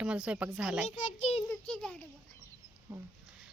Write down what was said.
माझा स्वयंपाक झाला आहे. झेंडूची झाड बघा.